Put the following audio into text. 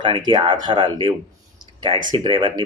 ఆధారాలు లేవు. ట్యాక్సీ డ్రైవర్ని.